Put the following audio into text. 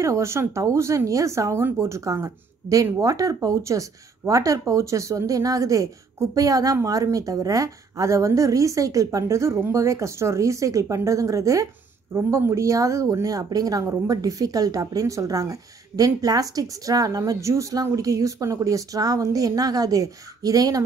வருஷம், 1000 இயர்ஸ் ஆகும்னு போட்டிருக்காங்க. தென் water pouches. Water pouches வந்து என்ன ஆகுது? குப்பையாக தான் மாறுமே தவிர அதை வந்து ரீசைக்கிள் பண்ணுறது ரொம்பவே கஷ்டம். ரீசைக்கிள் பண்ணுறதுங்கிறது ரொம்ப முடியாதது ஒன்று அப்படிங்கிறாங்க. ரொம்ப டிஃபிகல்ட் அப்படின்னு சொல்கிறாங்க. தென் பிளாஸ்டிக் ஸ்ட்ரா, நம்ம ஜூஸ்லாம் குடிக்க யூஸ் பண்ணக்கூடிய ஸ்ட்ரா வந்து என்ன ஆகாது, இதையும் நம்ம.